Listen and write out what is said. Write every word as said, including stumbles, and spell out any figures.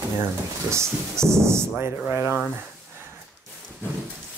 And just slide it right on.